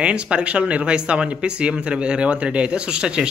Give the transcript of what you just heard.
Mains పరీక్షలు నిర్వహిస్తామని చెప్పి సీఎం రేవంత్ రెడ్డి అయితే స్పష్టం చేశారు.